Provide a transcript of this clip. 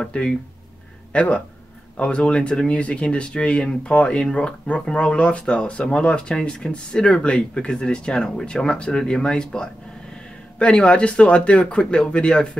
I'd do ever. I was all into the music industry and partying, rock and roll lifestyle, so my life's changed considerably because of this channel, which I'm absolutely amazed by. But anyway, I just thought I'd do a quick little video for